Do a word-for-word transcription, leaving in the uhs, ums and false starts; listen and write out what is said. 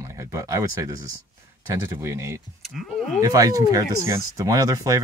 My head, but I would say this is tentatively an eight. Mm. If I compared this against the one other flavor.